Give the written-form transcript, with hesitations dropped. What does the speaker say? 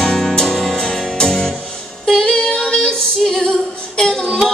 Baby, I miss you in the